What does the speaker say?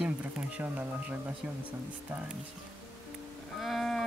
Siempre funcionan las relaciones a distancia.